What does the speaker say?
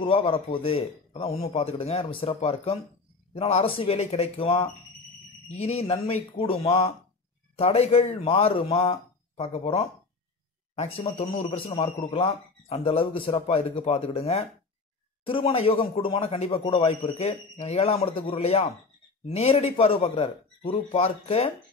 குருவாக வரப்போகுது. அதான் உண்மை, பார்த்துக்கிடுங்க. ரொம்ப சிறப்பாக இருக்கும். இதனால் அரசு வேலை கிடைக்குமா? இனி நன்மை கூடுமா? தடைகள் மாறுமா? பார்க்க போகிறோம். மேக்சிமம் 90% மார்க் கொடுக்கலாம். அந்த அளவுக்கு சிறப்பாக இருக்குது, பார்த்துக்கிடுங்க. திருமண யோகம் கூடுமானா கண்டிப்பாக கூட வாய்ப்பு இருக்குது. ஏழாம் இடத்து குரு இல்லையா, நேரடி பார்வை பார்க்குறாரு. குரு பார்க்க.